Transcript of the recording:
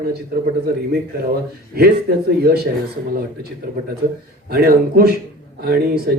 चित्रपटाचा रिमेक करावा, हेच त्याचं यश आहे असं मला वाटतं चित्रपटाचं. आणि अंकुश आणि संजय.